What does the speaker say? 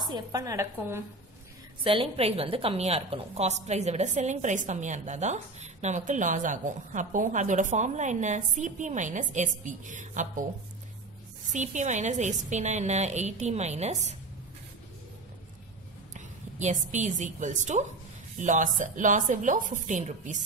எப்போ நடக்கும்? Selling price வந்து கம்மியாக இருக்கணும். காஸ்ட் ப்ரைஸை விட செல்லிங் ப்ரைஸ் கம்மியாக இருந்தால் தான் நமக்கு லாஸ் ஆகும். அப்போ அதோட ஃபார்முலா என்ன? CP minus SP. அப்போ சிபி மைனஸ் எஸ்பினா என்ன? 80 minus SP is equals to loss. Loss எவ்வளோ? 15 ருபீஸ்.